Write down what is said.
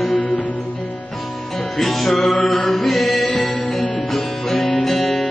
A creature made of clay.